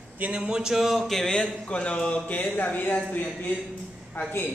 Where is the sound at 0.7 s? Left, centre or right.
Centre.